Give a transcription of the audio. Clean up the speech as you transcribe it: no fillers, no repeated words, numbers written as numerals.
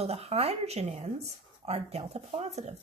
So the hydrogen ends are delta positive.